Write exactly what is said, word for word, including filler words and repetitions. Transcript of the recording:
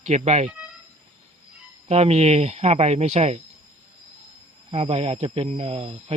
เกตใบ ถ้ามีห้าใบไม่ใช่ ห้าใบอาจจะเป็นเอ่อ